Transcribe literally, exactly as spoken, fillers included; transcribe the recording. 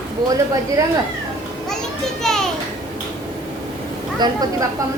बोल बजरंग. गणपती बाप्पा.